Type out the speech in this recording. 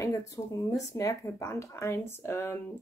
Eingezogen Miss Merkel Band 1.